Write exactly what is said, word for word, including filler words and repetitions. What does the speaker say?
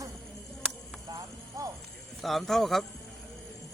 สามเท่าครับ